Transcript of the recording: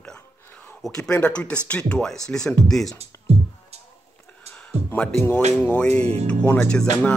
Ukipenda tuite streetwise. Listen to this. Madingoingoi tuko nacheza.